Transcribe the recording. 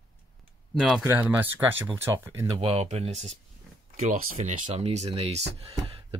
Now I've got to have the most scratchable top in the world, but it's this gloss finish. So I'm using these, the